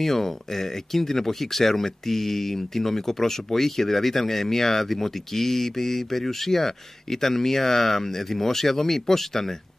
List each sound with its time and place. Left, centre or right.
0.0 s speech: centre